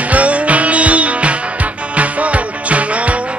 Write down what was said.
Lonely for too long.